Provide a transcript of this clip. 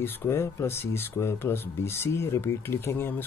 Square plus c square plus bc, repeat लिखेंगे हम।